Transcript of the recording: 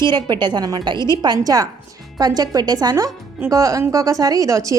చీరకు పెట్టేశాను అనమాట. ఇది పంచకు పెట్టేశాను. ఇంకొకసారి ఇదో.